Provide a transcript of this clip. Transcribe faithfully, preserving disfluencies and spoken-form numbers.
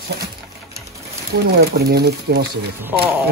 こういうのがやっぱり眠ってましてですね。